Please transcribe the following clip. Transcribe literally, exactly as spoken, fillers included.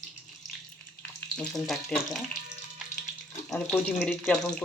लसूण टाकते आता. आणि कोथिंबीर इतकी आपण.